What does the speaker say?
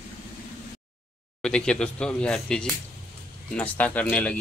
देखिए दोस्तों, अभी आरती जी नाश्ता करने लगी।